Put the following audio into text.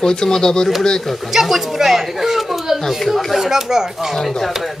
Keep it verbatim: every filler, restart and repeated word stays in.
こいつもダブルブレイカーかな。じゃあこいつブレイ。あ、オッケーオッケー。それはブレイ。なんだ。